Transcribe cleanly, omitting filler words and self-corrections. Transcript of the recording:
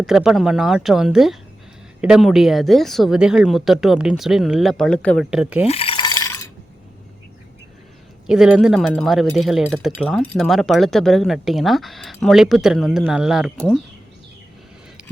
இருக்கிறப்ப நம்ம நாற்றை வந்து இட முடியாது. ஸோ விதைகள் முத்தட்டும் அப்படின்னு சொல்லி நல்லா பழுக்க விட்டுருக்கேன். இதிலேருந்து நம்ம இந்த மாதிரி விதைகளை எடுத்துக்கலாம். இந்த மாதிரி பழுத்த பிறகு நட்டிங்கன்னா முளைப்பு திறன் வந்து நல்லாயிருக்கும்.